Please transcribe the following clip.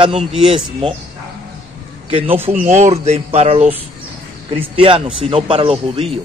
Un diezmo que no fue un orden para los cristianos, sino para los judíos.